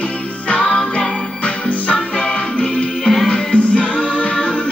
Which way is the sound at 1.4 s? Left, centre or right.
Left.